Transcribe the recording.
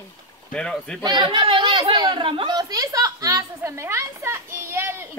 Pero sí, porque... Pero como dice, nos hizo a su semejanza y él.